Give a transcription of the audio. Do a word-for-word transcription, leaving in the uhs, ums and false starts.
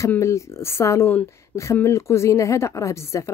نخمل الصالون، نخمل الكوزينة، هذا راه بزاف.